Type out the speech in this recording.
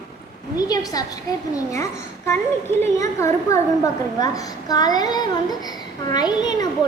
வீடியோக்கு சப்ஸ்கிரைப் பண்ணிங்க. கண்ணு கீழே ஏன் கருப்பாக இருக்குன்னு பார்க்குறீங்களா? காலையில் வந்து ஐலைனர்.